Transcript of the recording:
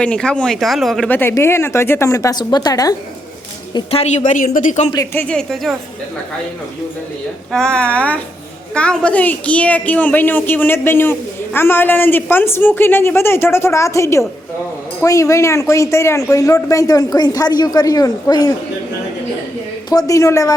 કોઈની ખાવું હોય તો હાલો, આગળ બધા બેહે ને તો હજે તમને પાછું બતાડા. એક થાળીયું બારીયું ને બધું કમ્પ્લીટ થઈ જાય તો જો. એટલા ખાઈ એનો વ્યૂ લઈ લઈએ. હા, કામ બધું કીએ કેવું બન્યું, કેવું નથી બન્યું. આમાં ઓલા જે પંચમુખી ને બધો થોડો થોડો આ થઈ ગયો. કોઈ વણ્યા ને કોઈ તર્યા ને કોઈ લોટ બાંધ્યો ને કોઈ થાળીયું કર્યું ને કોઈ ફોદીનો લેવા.